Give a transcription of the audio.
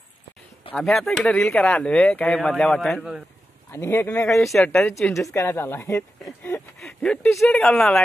आम्ही आता इकडे रील करा आलोय काय मधल्या वाटण आणि हे एकमेकाचे शर्टाचे चेंजेस करायला आला आहेत. हे टी शर्ट घालून आलाय.